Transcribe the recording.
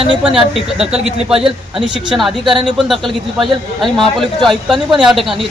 पण या दखल घेतली पाहिजे आणि शिक्षण अधिकाऱ्यांनी पण दखल घेतली पाहिजे आणि महापालिकेच्या आयुक्तांनी पण या ठिकाणी.